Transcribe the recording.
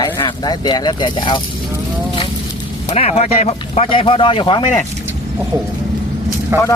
อ่ะได้แต่แล้วแต่จะเอา หัวหน้าพอใจพอใจพอดออยู่ของไหมเนี่ย โอ้โห พอดอ